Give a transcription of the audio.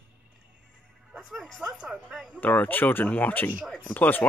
There are children watching. And plus,